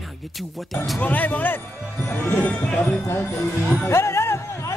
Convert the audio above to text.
Buang lên, buang lên. Tadi saya. Đây, đây, đây.